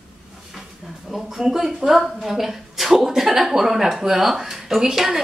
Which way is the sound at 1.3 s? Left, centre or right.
Centre.